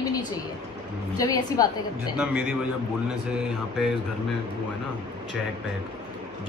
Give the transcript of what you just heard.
भी नहीं चाहिए जब ये ऐसी बातें करते हैं। जितना मेरी वजह बोलने से यहाँ पे इस घर में वो है ना चहक पहक।